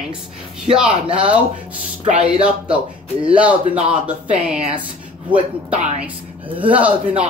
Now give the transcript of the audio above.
Y'all know, straight up though, loving all the fans with things, loving all.